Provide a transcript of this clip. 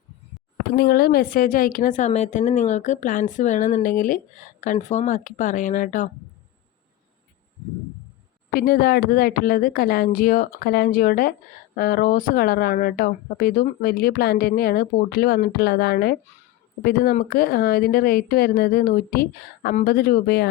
അപ്പം നിങ്ങൾ മെസ്സേജ് അയക്കുന്ന സമയത്ത് തന്നെ നിങ്ങൾക്ക് പ്ലാന്റ്സ് വേണമെന്നുണ്ടെങ്കിൽ കൺഫേം ആക്കി പറയണം കേട്ടോ. പിന്നെ ഇതാ അടുത്തതായിട്ടുള്ളത് കലാഞ്ചിയോടെ റോസ് കളറാണ് കേട്ടോ. അപ്പോൾ ഇതും വലിയ പ്ലാന്റ് തന്നെയാണ്, പോട്ടിൽ വന്നിട്ടുള്ളതാണ്. അപ്പോൾ ഇത് നമുക്ക് ഇതിന്റെ റേറ്റ് വരുന്നത് 150 രൂപയാണ്.